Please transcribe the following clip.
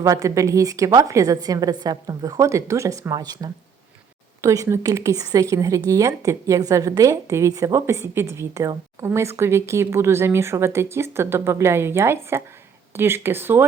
Готувати бельгійські вафлі за цим рецептом виходить дуже смачно. Точну кількість всіх інгредієнтів, як завжди, дивіться в описі під відео. В миску, в якій буду замішувати тісто, додаю яйця, трішки солі.